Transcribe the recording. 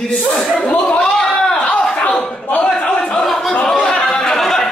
唔好講啊！走走，走啦走啦走啦！